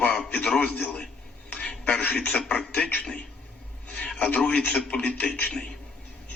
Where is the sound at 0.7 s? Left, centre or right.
Left.